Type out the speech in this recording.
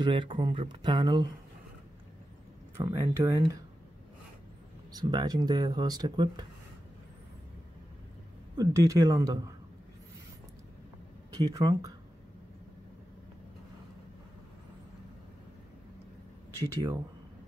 Rear chrome ribbed panel from end to end. Some badging there, Hurst equipped. Good detail on the key trunk. GTO.